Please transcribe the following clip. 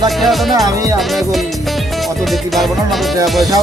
লাখ টাকা তো না, আমি আপনাকে অত দিতে পারবো না, টাকা পয়সা।